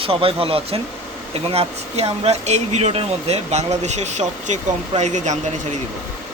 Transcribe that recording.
সবাই ভালো আছেন এবং আজকে আমরা এই ভিডিওটার মধ্যে বাংলাদেশের সবচেয়ে কম প্রাইসে জামদানি শাড়ি দিব।